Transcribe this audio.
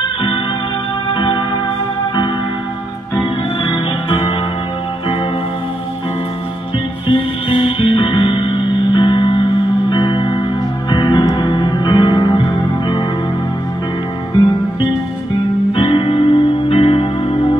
(no speech)